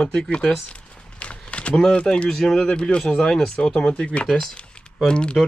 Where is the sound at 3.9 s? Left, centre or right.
Left.